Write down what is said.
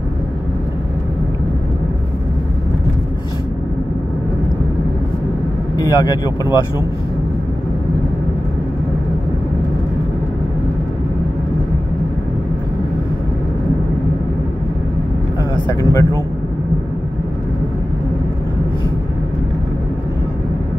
ایہہ آ گیا جی open washroom. Second bedroom.